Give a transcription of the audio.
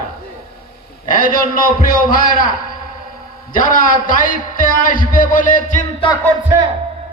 এজন্য প্রিয় ভাইরা, যারা দায়িত্বে আসবে বলে চিন্তা করছে,